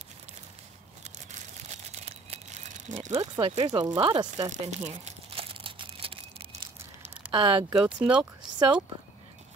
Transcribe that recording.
It looks like there's a lot of stuff in here. Goat's milk soap.